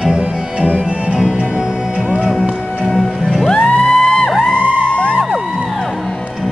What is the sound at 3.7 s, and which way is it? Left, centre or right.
Music, left.